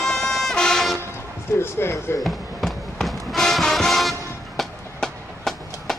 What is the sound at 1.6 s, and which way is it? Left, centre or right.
Basketball bounce, left.